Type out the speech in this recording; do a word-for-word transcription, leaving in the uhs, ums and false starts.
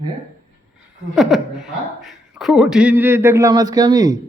কঠিন যে দেখলাম আজকে আমি।